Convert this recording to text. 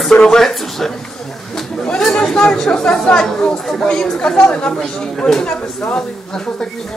Здоровець вже. Вони не знають, що казати просто, бо їм сказали: напишіть, вони написали. На 6 квітня.